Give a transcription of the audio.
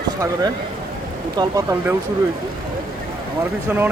সাগরে উতাল পাতাল ঢেউ শুরু হয়েছে। আমার পিছনে।